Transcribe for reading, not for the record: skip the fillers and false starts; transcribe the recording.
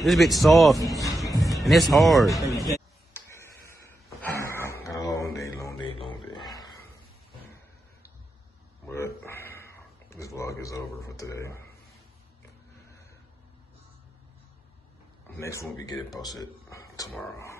This bitch soft and it's hard. Got a long day, long day, long day. But this vlog is over for today. Next one will be getting posted tomorrow.